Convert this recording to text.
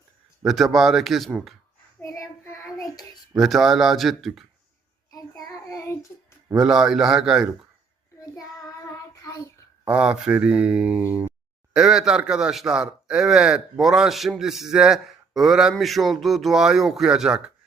Ve tebarek esmük. Ve teala ceddük. Ve la ilahe gayruk. Aferin. Evet arkadaşlar. Evet. Boran şimdi size öğrenmiş olduğu duayı okuyacak.